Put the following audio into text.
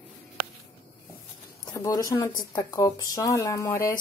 Θα μπορούσα να τα κόψω, αλλά μου αρέσει.